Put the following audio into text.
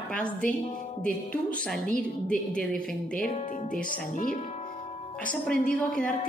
Capaz de tú salir, de defenderte, de salir. Has aprendido a quedarte.